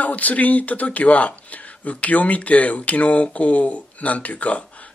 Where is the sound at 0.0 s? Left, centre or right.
Left.